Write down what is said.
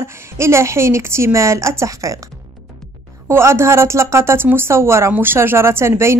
إلى حين اكتمال التحقيق. وأظهرت لقطات مصورة مشاجرة بين.